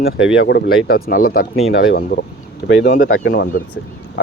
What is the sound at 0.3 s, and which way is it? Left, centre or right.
Speech, left.